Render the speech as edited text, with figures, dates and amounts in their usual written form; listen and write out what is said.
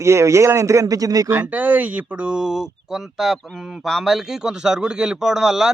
వేయాలని ఎందుకు అనిపించింది మీకు? అంటే ఇప్పుడు కొంత పామాయిల్కి కొంత సరుగుడికి వెళ్ళిపోవడం వల్ల.